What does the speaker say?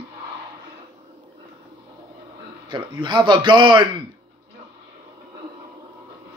You have a gun!